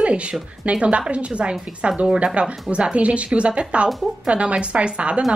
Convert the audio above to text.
Desleixo, né? Então dá pra gente usar aí um fixador, dá pra usar... Tem gente que usa até talco pra dar uma disfarçada na